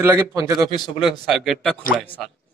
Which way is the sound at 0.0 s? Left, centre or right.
Right.